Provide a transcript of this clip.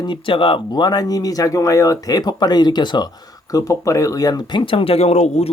입자가 무한한 힘이 작용하여 대폭발을 일으켜서 그 폭발에 의한 팽창작용으로 우주